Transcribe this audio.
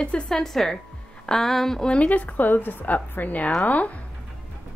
It's a sensor. Let me just close this up for now.